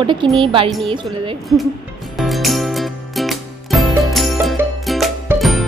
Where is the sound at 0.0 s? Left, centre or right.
Centre.